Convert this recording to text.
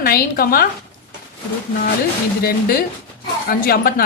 9 comma root 4, இது 2, 5, 54.